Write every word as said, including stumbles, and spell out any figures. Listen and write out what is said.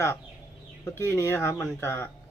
จากเมื่อกี้นี้นะครับ มันจะ